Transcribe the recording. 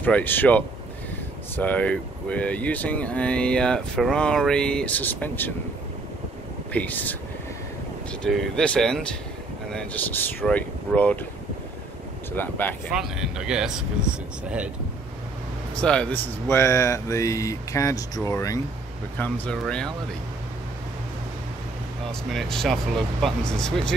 Straight shot. So we're using a Ferrari suspension piece to do this end, and then just a straight rod to that back end. Front end, I guess, because it's ahead. So this is where the CAD drawing becomes a reality. Last minute shuffle of buttons and switches.